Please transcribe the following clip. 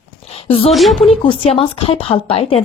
যদি আপুনি কুচিয়া মাছ খাই ভাল পায়, তেন্তে।